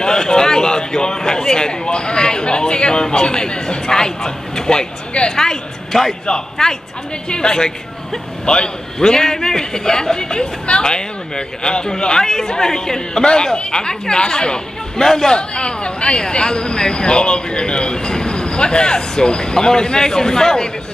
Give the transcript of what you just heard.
I love your accent. Tight. Tight. Tight. Tight. Tight. I'm good too. It's like, really? You're American, yeah? Did you smell? I am American. I'm from. Oh, he's American. Amanda. I'm from Nashville. Amanda. Oh, yeah, I love America. All over your nose. What's up? So America's my favorite.